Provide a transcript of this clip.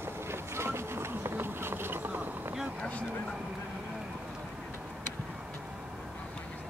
Gel.